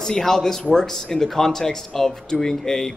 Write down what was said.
See how this works in the context of doing a